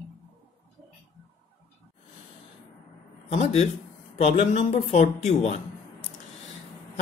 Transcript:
আমাদের প্রবলেম নম্বর 41।